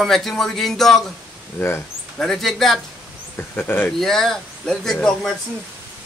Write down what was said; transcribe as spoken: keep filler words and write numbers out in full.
Ivermectin what we getting dog. Yeah. Let it take that. Yeah. Let it take Yeah. dog medicine.